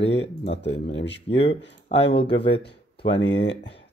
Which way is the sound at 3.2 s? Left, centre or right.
Left.